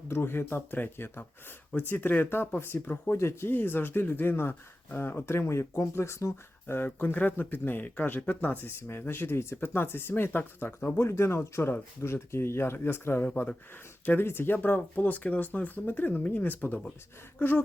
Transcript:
Другий етап, третій етап. Оці три етапи всі проходять, і завжди людина отримує комплексну, конкретно під неї. Каже, 15 сімей. Значить, дивіться, 15 сімей, так-то, так-то. Або людина, от вчора дуже такий яскравий випадок. Каже, дивіться, я брав полоски на основі флуметрину, мені не сподобалось. Кажу,